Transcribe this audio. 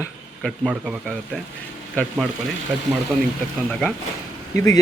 Cut ಮಾಡ್ಕೋಬೇಕಾಗತ್ತೆ. Cut ಮಾಡ್ಕೊಳ್ಳಿ. Cut ಮಾಡ್ಕೊಂಡು ಹಿಂಗೆ ತಕ್ಕೊಂಡಾಗ ಇದು.